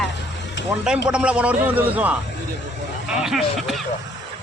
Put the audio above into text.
போன டைம் போட்டோம்ல, போன வருஷம் வந்து விழுசுவான்.